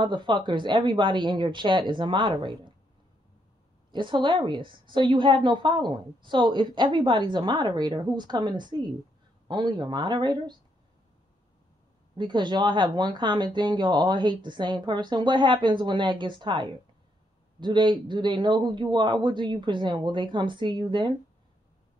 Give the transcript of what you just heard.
Motherfuckers, everybody in your chat is a moderator. It's hilarious. So you have no following. So if everybody's a moderator, who's coming to see you? Only your moderators? Because y'all have one common thing, y'all all hate the same person. What happens when that gets tired? Do they know who you are? What do you present? Will they come see you then?